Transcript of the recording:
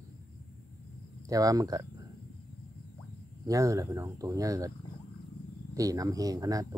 แต่ว่ามันก็เยอะแหละพี่น้อง ตัวเยอะก็ตีน้ำแฮงขนาด โ